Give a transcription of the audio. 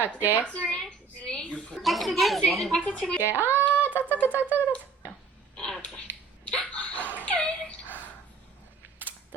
할게. 박수해, 수진이. 박수, 그렇지. 이제 박수 치고. 아, 짝짝짝짝짝. 알았다.